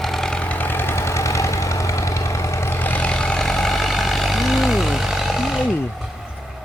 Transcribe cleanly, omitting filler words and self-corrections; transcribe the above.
เฮ้ย